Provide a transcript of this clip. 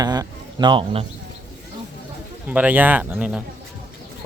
น้องนะ บ่ได้ย้านอันนี้นะ